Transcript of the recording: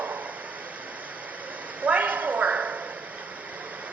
Wait for.